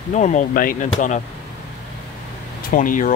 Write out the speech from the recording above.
Normal maintenance on a 20-year-old.